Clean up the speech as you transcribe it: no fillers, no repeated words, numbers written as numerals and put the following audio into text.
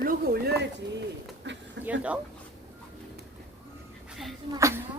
블로그 올려야지. 이어져? 잠시만요.